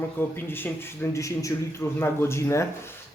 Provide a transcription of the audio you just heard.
Około 50-70 litrów na godzinę.